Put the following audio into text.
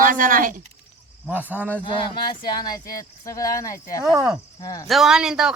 मासा नाही. मासा आणायचा. मासे आणायचे, सगळं आणायचे. हा. हा. जवळ आणीन तेव्हा.